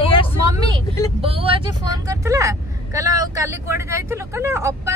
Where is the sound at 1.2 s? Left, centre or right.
Right.